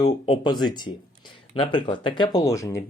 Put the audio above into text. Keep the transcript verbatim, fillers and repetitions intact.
Опозиції. Наприклад, таке положення.